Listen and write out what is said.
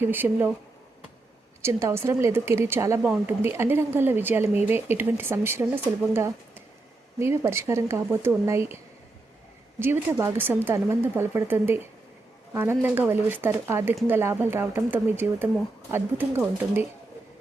విషయంలో చింత అవసరం లేదు. కెరీర్ చాలా బాగుంటుంది. అన్ని రంగాల్లో విజయాలు మీవే. ఎటువంటి సమస్యలున్నా సులభంగా మీవే పరిష్కారం కాబోతూ ఉన్నాయి. జీవిత భాగస్వామితో అనుబంధం బలపడుతుంది. ఆనందంగా వెలువరిస్తారు. ఆర్థికంగా లాభాలు రావడంతో మీ జీవితము అద్భుతంగా ఉంటుంది.